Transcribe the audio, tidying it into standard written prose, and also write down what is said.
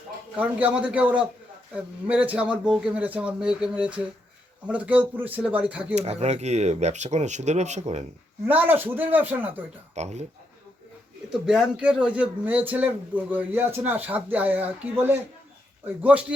কারণ কি আমাদেরকে ওরা মেরেছে, আমার বউকে মেরেছে, আমার মেয়েকে মেরেছে। আমরা তো কেউ পুরুষ ছেলে বাড়ি থাকিও না। আপনারা কি ব্যবসা করেন, সুদের ব্যবসা করেন? না না, সুদের ব্যবসা না তো এটা। তাহলে? এ তো ব্যাংকের ওই যে মেয়ে ছেলের ইয়ে আছে না, সাত কি বলে ওই গোষ্ঠী।